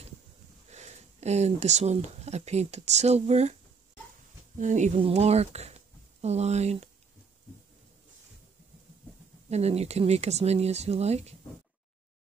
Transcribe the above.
And this one I painted silver, and even mark a line, and then you can make as many as you like.